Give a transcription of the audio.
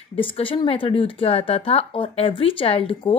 Discussion method use किया जाता था और एवरी चाइल्ड को।